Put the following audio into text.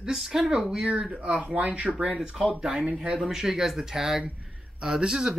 This is kind of a weird Hawaiian shirt brand. It's called Diamondhead. Let me show you guys the tag. This is a